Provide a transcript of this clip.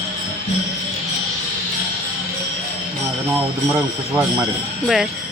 माझं नाव औदुंबर अंकुश वाघमारे. बर.